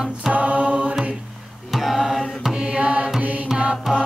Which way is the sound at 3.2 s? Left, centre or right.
Right.